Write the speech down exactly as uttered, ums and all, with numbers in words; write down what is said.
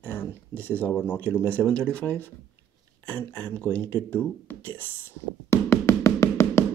And this is our Nokia Lumia seven thirty-five, and I'm going to do this.